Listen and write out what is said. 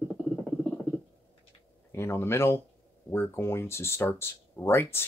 And on the middle, we're going to start right